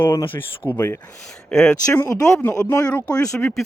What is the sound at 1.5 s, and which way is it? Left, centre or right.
Speech, centre.